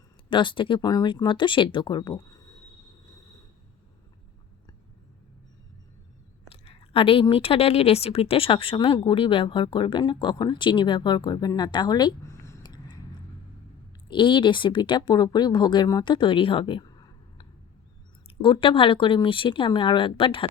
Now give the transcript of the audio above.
10 থেকে 15 মিনিট মতো সেদ্ধ করব। আর এই মিঠা ডালি রেসিপিতে সবসময় গুড়ই ব্যবহার করবেন, কখনো চিনি ব্যবহার করবেন না, তাহলেই এই রেসিপিটা পুরোপুরি ভোগের মতো তৈরি হবে। গুড়টা ভালো করে মিশিয়ে নিয়ে আমি আরও একবার ঢাকা।